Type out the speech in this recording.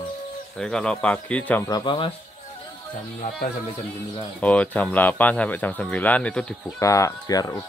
Jadi kalau pagi jam berapa, Mas? Jam 8 sampai jam 9. Oh, jam 8 sampai jam 9 itu dibuka biar.